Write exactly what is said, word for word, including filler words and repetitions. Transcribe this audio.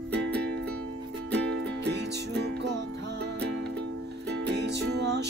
কিছু কথা, কিছু।